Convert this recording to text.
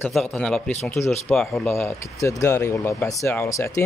الضغط هنا la pression toujours صباح ولا كي تقاري ولا بعد ساعة ولا ساعتين.